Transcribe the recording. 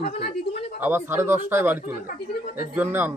আবার 10:30টায় বাড়ি চলে যায়। এর জন্য।